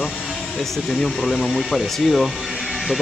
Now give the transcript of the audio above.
Este tenía un problema muy parecido.